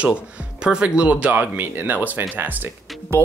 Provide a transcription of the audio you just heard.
Perfect little dog meat, and that was fantastic.